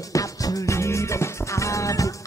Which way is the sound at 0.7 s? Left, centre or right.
Left.